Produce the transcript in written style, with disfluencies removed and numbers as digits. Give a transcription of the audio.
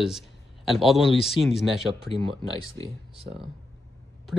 Out of all the ones we've seen, these match up pretty nicely. So pretty